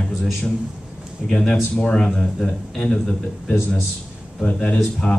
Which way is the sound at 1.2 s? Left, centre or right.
Centre.